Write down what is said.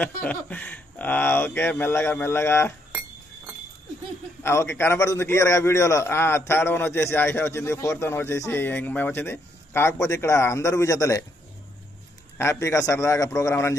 Okay, మెల్లగా మెల్లగా. Okay, కనబడుతుంది క్లియర్గా వీడియోలో. థర్డ్ వన్ వచ్చేసి ఆయిషా వచ్చింది, ఫోర్త్ వన్ వచ్చేసి మేము వచ్చింది. కాకపోతే ఇక్కడ అందరూ విజేతలే. హ్యాపీగా సరదాగా ప్రోగ్రామ్ రన్.